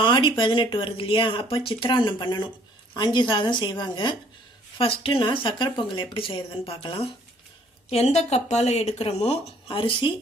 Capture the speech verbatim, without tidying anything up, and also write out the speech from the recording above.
ஆடி பதினெட்டு வருது இல்லையா, அப்போ சித்திரான்னம் பண்ணணும். அஞ்சு சாதம் செய்வாங்க. ஃபஸ்ட்டு நான் சக்கரை பொங்கல் எப்படி செய்கிறதுன்னு பார்க்கலாம். எந்த கப்பால் எடுக்கிறோமோ அரிசி.